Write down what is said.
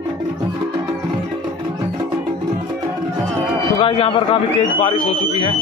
तो गाइस यहाँ पर काफ़ी तेज बारिश हो चुकी है।